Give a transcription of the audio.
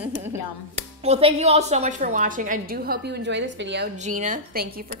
Yum. Well, thank you all so much for watching. I do hope you enjoy this video. Gina, thank you for